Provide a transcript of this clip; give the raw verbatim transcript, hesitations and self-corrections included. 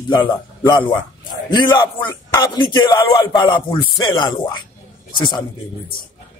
La, la, la loi. Li la pour appliquer la loi, li pas là pour faire la loi. C'est ça nous devons dire.